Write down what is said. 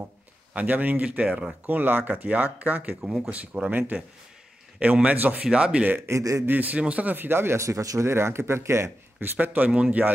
Andiamo in Inghilterra con la HTH, che comunque sicuramente è un mezzo affidabile ed si è dimostrato affidabile. Adesso vi faccio vedere anche perché rispetto ai mondiali.